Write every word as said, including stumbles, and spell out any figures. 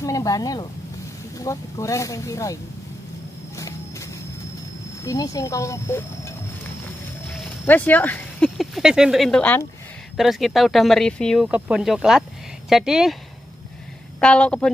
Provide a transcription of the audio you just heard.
Mene mbane lho. Iki kok digoreng ping pira iki? Ini singkong empuk. Wes yuk. Wes entuk-entukan. Terus kita udah mereview kebun coklat. Jadi kalau kebun.